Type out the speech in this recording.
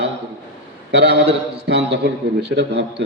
কারা আমাদের স্থান দখল করবে সেটা ভাবতে।